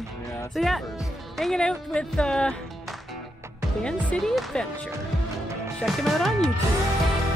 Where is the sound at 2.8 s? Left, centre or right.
Centre.